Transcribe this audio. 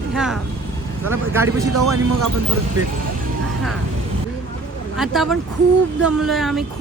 हा. चला, गाडीपाशी जाऊ आणि मग आपण परत भेटू. हा, आता आपण खूप दमलोय आम्ही.